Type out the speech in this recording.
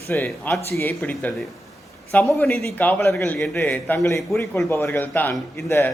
ஆட்சியை பிடித்தது. சமூக நீதி காவலர்கள் என்று தங்களை கூறிக்கொள்பவர்கள் தான் இந்த.